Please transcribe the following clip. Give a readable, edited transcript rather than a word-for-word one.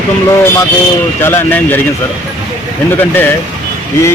ప్రభుత్వంలో మాకు చాలా అన్యాయం జరిగింది సార్. ఎందుకంటే ఈ